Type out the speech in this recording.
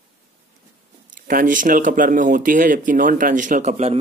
Transitional coupler में होती है, जबकि non transitional coupler.